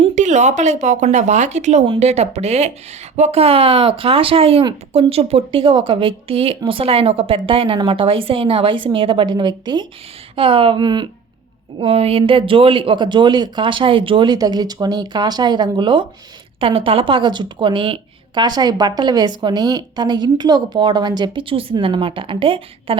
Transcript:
ఇంటి లోపలికి పోకుండా వాకిట్లో ఉండేటప్పుడే ఒక కాషాయం కొంచెం పొట్టిగా ఒక వ్యక్తి, ముసలాయన, ఒక పెద్ద ఆయన అనమాట, వయసు మీద పడిన వ్యక్తి, ఏందే జోలి, ఒక జోలి, కాషాయ జోలి తగిలించుకొని, కాషాయ రంగులో తను తలపాగా చుట్టుకొని, కాషాయ బట్టలు వేసుకొని తన ఇంట్లోకి పోవడం అని చెప్పి చూసిందనమాట. అంటే తన.